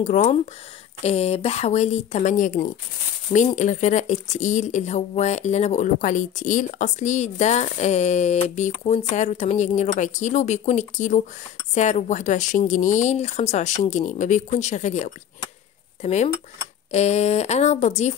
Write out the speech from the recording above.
جرام بحوالي 8 جنيه من الغرق التقيل اللي هو اللي أنا بقول لكم عليه تقيل أصلي ده، بيكون سعره 8 جنيه ربع كيلو، بيكون الكيلو سعره ب21 جنيه ل25 جنيه، ما بيكونش غالي قوي. تمام. أنا بضيف.